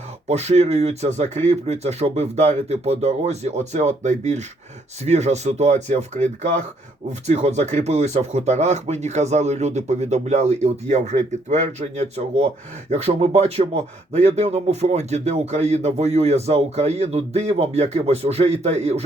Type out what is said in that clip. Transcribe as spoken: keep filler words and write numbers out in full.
Поширюються, закріплюються, щоб вдарити по дорозі. Оце от найбільш свіжа ситуація в Кринках. В цих от закріпилися в хуторах, мені казали, люди повідомляли, і от є вже підтвердження цього. Якщо ми бачимо на єдиному фронті, де Україна воює за Україну, дивом якимось уже і та і вже.